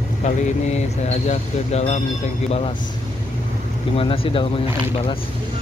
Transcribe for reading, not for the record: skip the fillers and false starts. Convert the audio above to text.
Kali ini saya ajak ke dalam tangki balas. Gimana sih dalamnya tangki balas?